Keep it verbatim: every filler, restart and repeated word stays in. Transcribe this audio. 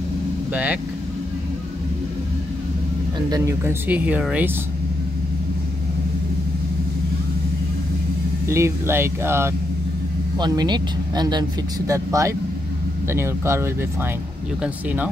Back, and then you can see here race. Leave like, uh, one minute and then fix that pipe, then your car will be fine. You can see now.